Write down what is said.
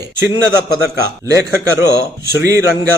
ಚಿನ್ನದ ಪದಕ. ಲೇಖಕರು ಶ್ರೀರಂಗ.